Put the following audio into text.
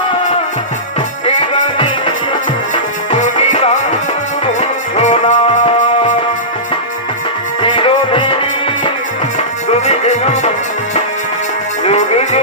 এই গানে তুমি তা বোঝো না। চিরদিনই তুমি যে আমার যুগে।